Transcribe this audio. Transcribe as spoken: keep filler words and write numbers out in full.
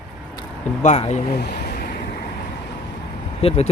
เป็นบ้าอย่างนั้น เฮ็ดไป